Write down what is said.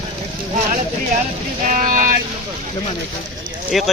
એક.